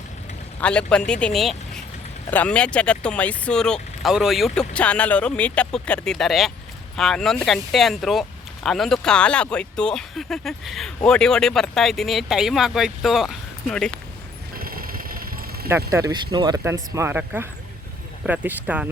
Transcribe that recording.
ಅಲ್ಲಿಗೆ ಬಂದಿದ್ದೀನಿ. ರಮ್ಯಾ ಜಗತ್ತು ಮೈಸೂರು ಅವರು ಯೂಟ್ಯೂಬ್ ಚಾನಲ್ ಅವರು ಮೀಟಪ್ಪಿಗೆ ಕರೆದಿದ್ದಾರೆ. 11 ಗಂಟೆ ಅಂದರು, 11:15 ಆಗೋಯ್ತು. ಓಡಿ ಓಡಿ ಬರ್ತಾಯಿದ್ದೀನಿ, ಟೈಮ್ ಆಗೋಯ್ತು ನೋಡಿ. ಡಾಕ್ಟರ್ ವಿಷ್ಣುವರ್ಧನ್ ಸ್ಮಾರಕ ಪ್ರತಿಷ್ಠಾನ.